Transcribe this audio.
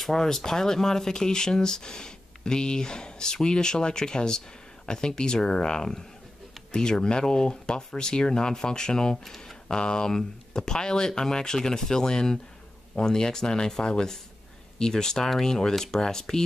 As far as pilot modifications, the Swedish Electric has, I think these are metal buffers here, non-functional. The pilot, I'm actually going to fill in on the X995 with either styrene or this brass piece.